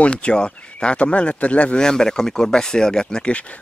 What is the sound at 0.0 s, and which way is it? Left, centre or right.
Speech, left.